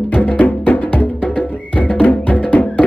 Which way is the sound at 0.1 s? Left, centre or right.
Left.